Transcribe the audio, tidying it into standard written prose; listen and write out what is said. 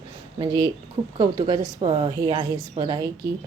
म्हणजे खूप कौतुकाचं हे आहे, स्पद आहे की.